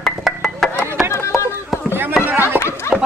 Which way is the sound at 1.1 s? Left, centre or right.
Left.